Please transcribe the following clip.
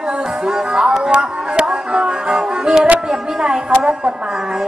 สู่เขา มีระเบียบวินัยเคารพกฎหมาย